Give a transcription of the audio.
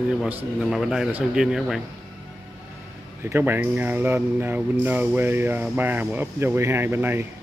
Nhưng mà bên đây là sơn zin nha các bạn. Thì các bạn lên Winner V3 mà up cho V2 bên đây.